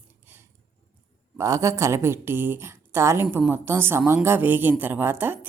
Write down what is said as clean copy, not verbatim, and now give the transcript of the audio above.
బాగా కలబెట్టి తాలింపు మొత్తం సమంగా వేగిన తర్వాత.